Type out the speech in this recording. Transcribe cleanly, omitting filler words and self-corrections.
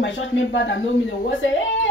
My church member that know me, they will say, hey.